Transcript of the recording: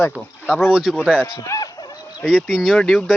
দেখো, তারপর বলছি কোথায় আছি। এই যে তিনজনের ডিউক।